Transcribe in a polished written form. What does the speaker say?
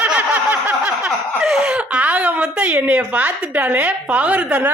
ஆக மொத்தம் என்னைய பார்த்துட்டாலே பவர் தானே.